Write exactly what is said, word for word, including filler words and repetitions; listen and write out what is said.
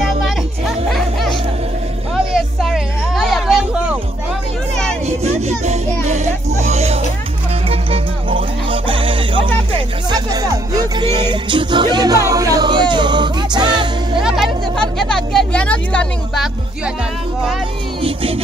Oh, yes, sorry. Now you're going home. What happened? You hurt yourself. You see? You people are again. We're not coming to the farm ever again. We are not coming back with you and Alphonse.